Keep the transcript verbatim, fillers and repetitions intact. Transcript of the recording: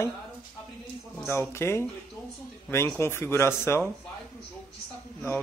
Dá OK. Vem em configuração. Dá